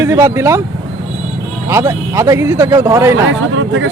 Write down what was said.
KG বাদ দিলাম, আধা আধা কেজি তো কেউ ধরেই না। 17 থেকে।